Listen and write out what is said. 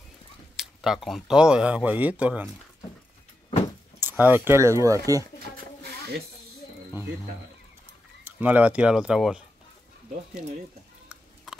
Está con todo ese jueguito, Rani. ¿Sabe qué le ayuda aquí? Es No le va a tirar otra bolsa. Dos tiene ahorita.